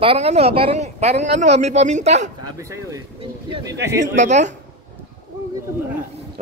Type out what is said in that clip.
Parang ano, may paminta. Sabi sa'yo eh. Mint ba to?